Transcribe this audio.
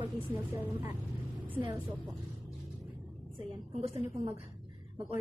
4K Snail Serum at Snail Soap po. So, yan. Kung gusto niyo pong mag-order.